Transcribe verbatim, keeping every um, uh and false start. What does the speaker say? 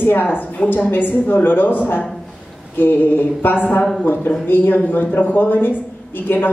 Muchas veces dolorosas que pasan nuestros niños y nuestros jóvenes y que nos